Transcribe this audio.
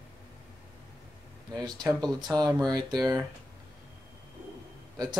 There's Temple of Time right there. That